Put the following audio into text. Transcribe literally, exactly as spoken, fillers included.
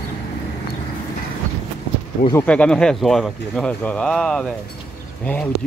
Hoje eu vou pegar meu resolve aqui, meu resolve. Ah, velho. É, o dia.